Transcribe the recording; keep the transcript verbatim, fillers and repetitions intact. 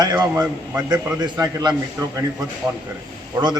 એવા મધ્યપ્રદેશના કેટલા મિત્રો ઘણી વખત ફોન કરે, વડોદરા.